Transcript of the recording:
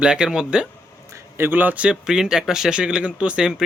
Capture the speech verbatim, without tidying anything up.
ব্ল্যাকের মধ্যে। এগুলো হচ্ছে প্রিন্ট একটা শেষ হয়ে গেলে কিন্তু সেম।